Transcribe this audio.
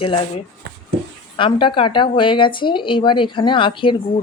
লাগবে। আমটা কাটা হয়ে গেছে। এবার এখানে আখের গুড়।